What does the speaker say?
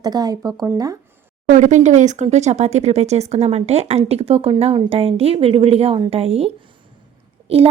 అయిపోకుండా పొడిపిండి వేసుకుంటూ చపాతీ ప్రిపేర్ చేసుకున్నామంటే అంటికిపోకుండా ఉంటాయండి, విడివిడిగా ఉంటాయి. ఇలా.